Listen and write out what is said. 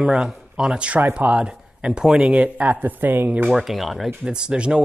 On a tripod and pointing it at the thing you're working on, right? There's no